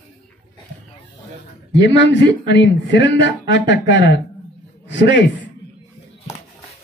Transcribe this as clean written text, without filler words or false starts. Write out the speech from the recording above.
MMC அணியின் சிறந்த ஆட்டக்காரர் சுரேஷ்.